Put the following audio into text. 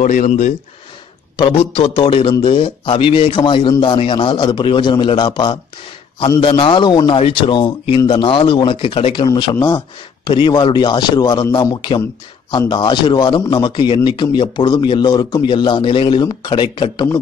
இருந்து பிரபுத்துவத்தோடு இருந்து அவிவேகமாக இருந்தானேயானால் அது பிரயோஜனம் இல்லடாப்பா. அந்த நாளும் ஒன்று அழிச்சிரும். இந்த நாள் உனக்கு கிடைக்கணும்னு சொன்னால் பெரியவாளுடைய ஆசீர்வாதம் தான் முக்கியம். அந்த ஆசீர்வாதம் நமக்கு என்னைக்கும் எப்பொழுதும் எல்லோருக்கும் எல்லா நிலைகளிலும் கிடைக்கட்டும்னு.